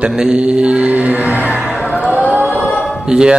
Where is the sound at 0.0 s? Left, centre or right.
Centre.